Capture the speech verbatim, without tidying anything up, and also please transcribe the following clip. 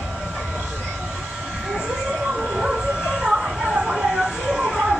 五十星送礼物，今天有海钓的朋友有机会。